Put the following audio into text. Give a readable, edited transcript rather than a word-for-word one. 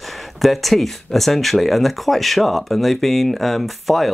They're teeth, essentially, and they're quite sharp, and they've been filed.